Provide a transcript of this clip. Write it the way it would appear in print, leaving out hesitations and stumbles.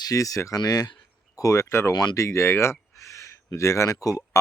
সেখানে খুব একটা রোমান্টিক জায়গা, যেখানে খুব।